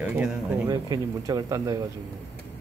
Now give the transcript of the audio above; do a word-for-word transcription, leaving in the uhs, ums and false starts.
그 여기는 아닌 왜 괜히 문짝을 딴다 해가지고.